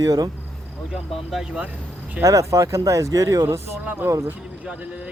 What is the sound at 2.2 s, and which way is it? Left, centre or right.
Speech, right.